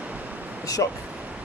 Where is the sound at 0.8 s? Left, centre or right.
Left.